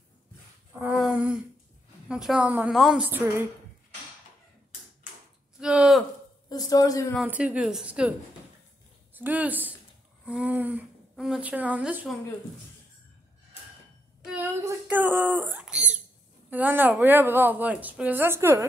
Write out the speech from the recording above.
I'll turn on my mom's tree. Let's go. The star's even on two goose. Let's go. It's goose. I'm gonna turn on this one goose. Let's go. I know, we have a lot of lights because that's good.